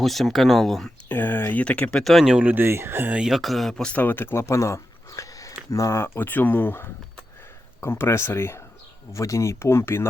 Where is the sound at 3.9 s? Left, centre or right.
Left.